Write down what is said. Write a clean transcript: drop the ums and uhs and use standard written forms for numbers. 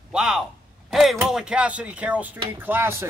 Wow. Hey, Roland Cassidy, Carol Street Classic.